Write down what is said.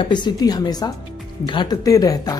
Capacity हमेशा घटते रहता।